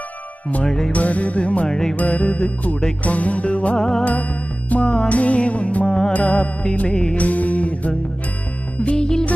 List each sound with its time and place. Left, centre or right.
0.7 s music: centre
0.9 s music: left
1.7 s music: centre
2.0 s music: left
3.7 s music: centre
4.0 s music: left
5.9 s music: centre
6.1 s music: left
6.9 s music: centre
7.2 s music: left
8.9 s music: centre